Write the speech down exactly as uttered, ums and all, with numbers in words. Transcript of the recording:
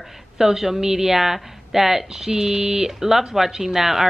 social media that she loves watching them.